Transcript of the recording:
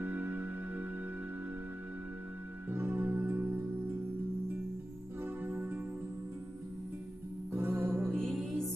恋。